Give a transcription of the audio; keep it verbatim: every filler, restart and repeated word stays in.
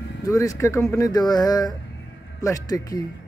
जो इसका कंपनी देवा है प्लास्टिक की।